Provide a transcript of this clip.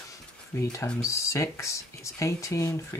3 times 6 is 18, 3